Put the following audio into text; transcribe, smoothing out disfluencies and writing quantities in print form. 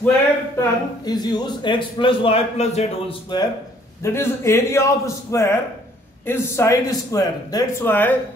Square term is used, x plus y plus z whole square. That is, area of square is side square. That's why